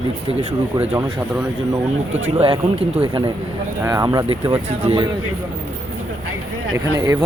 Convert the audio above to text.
দিক থেকে শুরু করে জনসাধারণের জন্য উন্মুক্ত ছিল। এখন কিন্তু এখানে আমরা দেখতে পাচ্ছি যে এখানে।